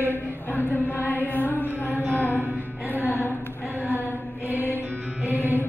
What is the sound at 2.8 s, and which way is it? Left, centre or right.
Music, left.